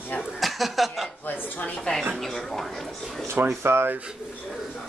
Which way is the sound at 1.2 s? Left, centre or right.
Left.